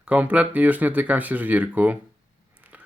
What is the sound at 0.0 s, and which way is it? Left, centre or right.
Speech, right.